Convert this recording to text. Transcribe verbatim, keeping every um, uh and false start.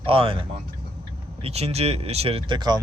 Aynen. Mantıklı. İkinci şeritte kalma.